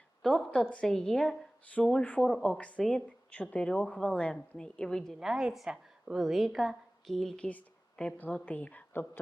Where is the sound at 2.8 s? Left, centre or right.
Centre.